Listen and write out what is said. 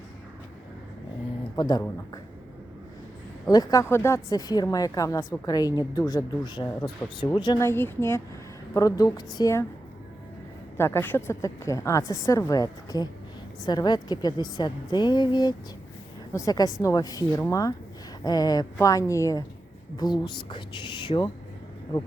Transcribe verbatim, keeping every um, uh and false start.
Е, Подарунок. Легка хода — це фірма, яка в нас в Україні дуже-дуже розповсюджена, їхня продукція. Так, а що це таке? А, це серветки. Серветки п'ятдесят дев'ять. Ну, це якась нова фірма. Е, пані Блуск чи що.